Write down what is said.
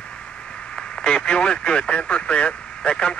Okay, fuel is good, 10%. That comes